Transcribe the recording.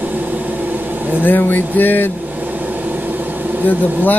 And then we did the black.